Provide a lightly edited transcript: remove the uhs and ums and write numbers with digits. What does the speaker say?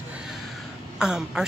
Our